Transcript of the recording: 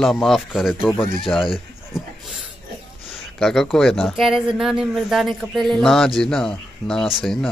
अल्लाह माफ करे, तौबा दी जाए। काका कोई ना। कह रहे जनाने मर्दाने कपड़े ले लो। ना जी ना, ना सही ना।